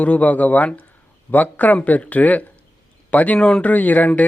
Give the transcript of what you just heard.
குரு பகவான் வக்ரம் பெற்று 11/2.